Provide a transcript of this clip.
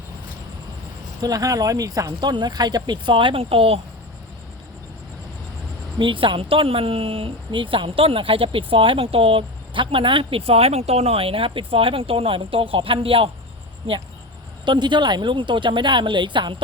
ต้นละ500มีอีก3ต้นนะใครจะปิดฟอร์ให้บางโต มีอีก3ต้นมันมีอีก3ต้นนะใครจะปิดฟอร์ให้บางโตทักมานะ ปิดฟอร์ให้บางโตหน่อยนะครับปิดฟอร์ให้บางโตหน่อยบางโตขอ1,000เดียว เนี่ย ต้นที่เท่าไหร่ไม่รู้บางโตจำไม่ได้มันเหลืออีก3ต้น